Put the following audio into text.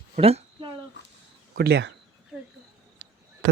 कुठं? कुठल्या?